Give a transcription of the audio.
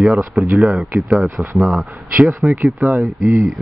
Я распределяю китайцев на честный Китай и